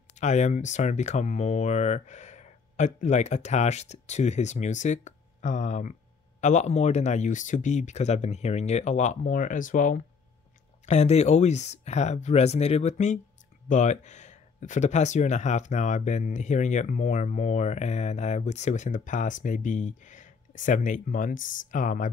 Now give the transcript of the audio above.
I am starting to become more like attached to his music, a lot more than I used to be because I've been hearing it a lot more as well. And they always have resonated with me, but for the past year and a half now, I've been hearing it more and more. And I would say within the past maybe 7, 8 months, I've